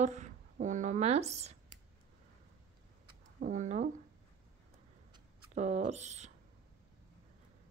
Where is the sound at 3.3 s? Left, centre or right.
Right.